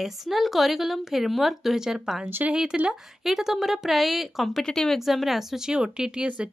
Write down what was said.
National curriculum framework 2005ରେ ହେଇଥିଲା। ଏଇଟା ତୁମର ପ୍ରାୟ କମ୍ପିଟେଟିଭ୍ ଏକ୍ଜାମରେ ଆସୁଛି, OTET।